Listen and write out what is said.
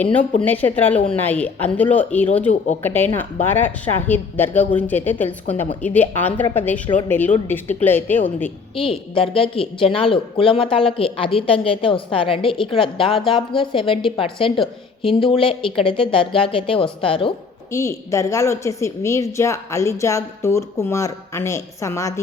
ఎన్నో పుణ్యక్షేత్రాలు ఉన్నాయి. అందులో ఈరోజు ఒక్కటైన బారా షహీద్ దర్గా గురించి అయితే తెలుసుకుందాము. ఇది ఆంధ్రప్రదేశ్లో నెల్లూరు డిస్టిక్లో అయితే ఉంది. ఈ దర్గాకి జనాలు కులమతాలకి అతీతంగా అయితే వస్తారండి. ఇక్కడ దాదాపుగా 70% హిందువులే ఇక్కడైతే దర్గాకి అయితే వస్తారు. ఈ దర్గాలో వచ్చేసి వీర్జా అలీజాగ్ టూర్ కుమార్ అనే సమాధి.